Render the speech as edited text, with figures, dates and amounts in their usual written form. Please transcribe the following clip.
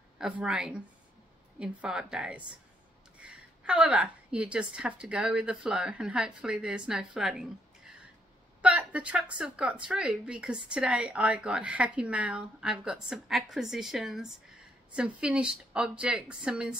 of rain in 5 days. However, you just have to go with the flow and hopefully there's no flooding. But the trucks have got through because today I got happy mail. I've got some acquisitions, some finished objects, some